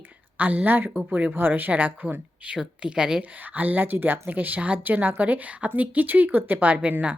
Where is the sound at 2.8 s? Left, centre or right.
Centre.